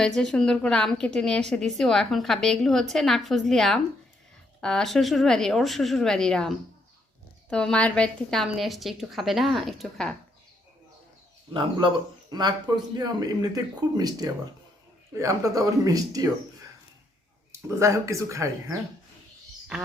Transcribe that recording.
যে সুন্দর করে আম কেটে নিয়ে এসে দিছি, ও এখন খাবে। এগুলো হচ্ছে নাকফজলি আম, শ্বশুর বাড়ির, ওর শ্বশুর বাড়ির আম। তো মায়ের বাড়ি থেকে আম নিয়ে এসছি, একটু খাবে না? একটু খা। আমগুলো আবার নাক ফজলি আম এমনিতে খুব মিষ্টি, আবার এই আমটা তো আবার মিষ্টিও। তো যাই হোক, কিছু খাই। হ্যাঁ।